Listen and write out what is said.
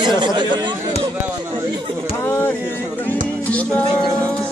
Hare Krishna.